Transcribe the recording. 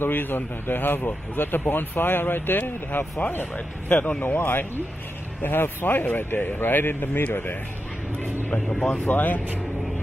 The reason they have a, is that the bonfire right there? They have fire right there. I don't know why. They have fire right there, right in the middle there. Like a bonfire.